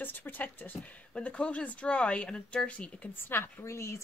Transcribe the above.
Just to protect it. When the coat is dry and it's dirty, it can snap really easily.